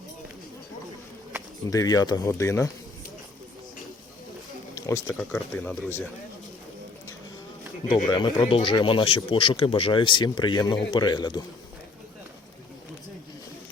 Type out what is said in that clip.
9 година. Ось така картина, друзі. Добре, ми продовжуємо наші пошуки. Бажаю всім приємного перегляду.